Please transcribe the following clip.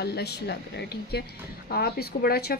Lush लग रहा है, ठीक है। आप इसको बड़ा अच्छा।